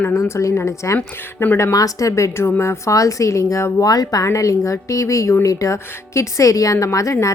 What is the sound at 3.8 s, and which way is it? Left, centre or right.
Speech, left.